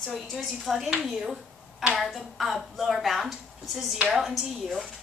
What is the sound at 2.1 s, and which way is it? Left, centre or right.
A woman's voice, centre.